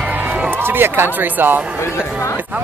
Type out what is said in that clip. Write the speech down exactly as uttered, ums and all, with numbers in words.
Should be a country song.